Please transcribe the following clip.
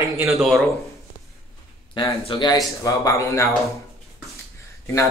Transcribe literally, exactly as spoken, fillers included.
Inodoro. Yan. So guys, bababa muna ako. Tingnan.